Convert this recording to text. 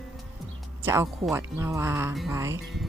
จะเอาขวดมาวางไว้